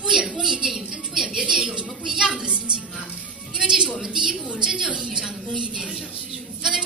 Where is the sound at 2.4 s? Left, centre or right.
Right.